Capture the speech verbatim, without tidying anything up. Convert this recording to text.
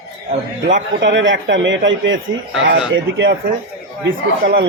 আর black পোটারের একটা মেয়েটাই পেয়েছি, আর আচ্ছা। এদিকে আছে বিস্কুট কালার।